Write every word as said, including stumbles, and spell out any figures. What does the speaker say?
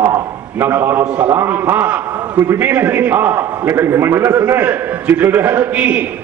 न दारुसलाम था, कुछ भी नहीं था, लेकिन मजलिस ने जिद्दोजहद की।